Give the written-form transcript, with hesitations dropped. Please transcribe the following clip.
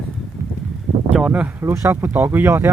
Cos na, lub sab puag tod kuj yog thiab.